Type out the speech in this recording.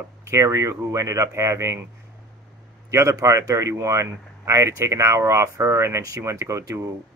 Carrier who ended up having the other part of 31, I had to take an hour off her, and then she went to go do